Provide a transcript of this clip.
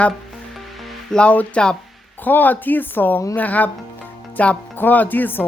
ครับ เราจับข้อที่2นะครับ จับข้อที่